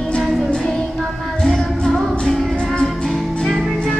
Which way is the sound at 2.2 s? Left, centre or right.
Centre.